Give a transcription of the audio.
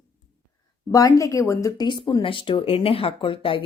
ಬಾಣಲೆಗೆ 1 tea ಸ್ಪೂನ್ನಷ್ಟು ಎಣ್ಣೆ ಹಾಕ್ಕೊಳ್ತಾ ಇದ್ದೀನಿ.